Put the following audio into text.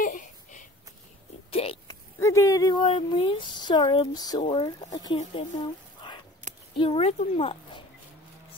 You take the dandelion leaves. Sorry, I'm sore. I can't bend now. You rip them up.